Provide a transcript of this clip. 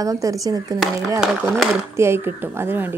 തെറിച്ച് നിൽക്കുന്നുണ്ടെങ്കിൽ അതൊക്കെ ഒന്ന് വൃത്തിയായി കിട്ടും. അതിന് വേണ്ടി.